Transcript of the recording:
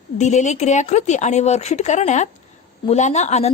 दिलेली क्रियाकृती आणि वर्कशीट करण्यात मुलांना आनंद.